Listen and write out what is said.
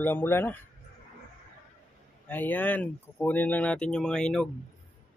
Mula-mula na. Ayan, kukunin lang natin yung mga hinog.